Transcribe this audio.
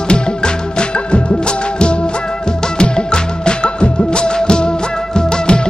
(no speech)